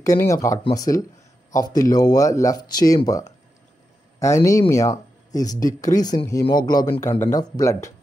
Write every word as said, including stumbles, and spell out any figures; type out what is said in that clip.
Thickening of heart muscle of the lower left chamber. Anemia is decrease in hemoglobin content of blood.